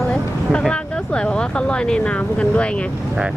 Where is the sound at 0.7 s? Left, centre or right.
Centre.